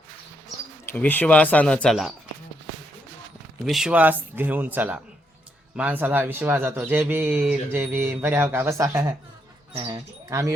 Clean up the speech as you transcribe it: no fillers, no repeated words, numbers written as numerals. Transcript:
विश्वासानं चला, विश्वास घेऊन चला. माणसाला विश्वास जातो. जय भीम, जय भीम. बरे आहो का? बसा. आम्ही.